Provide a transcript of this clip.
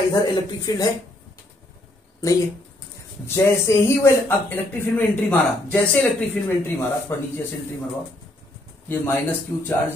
इधर electric field है? नहीं है। जैसे ही वो अब इलेक्ट्रिक फील्ड में एंट्री मारा, जैसे इलेक्ट्रिक फील्ड में एंट्री मारा, थोड़ा नीचे से एंट्री मारवा, ये minus Q charge.